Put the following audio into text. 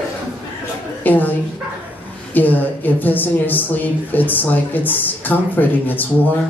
You know, you piss in your sleep, it's like, it's comforting, it's warm.